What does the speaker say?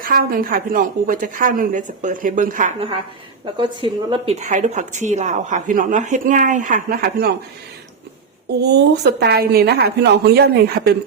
ข้าวหนึ่งค่ะพี่น้องอูไปจะข้าวหนึ่งเดี๋ยวจะเปิดให้เบิ่งค่ะนะคะ แล้วก็ชิมแล้วปิดท้ายด้วยผักชีลาวค่ะ พี่น้องเนาะเฮ็ดง่ายค่ะนะคะ พี่น้อง อูสไตล์นี้นะคะ พี่น้องของย่าเนี่ยค่ะเป็น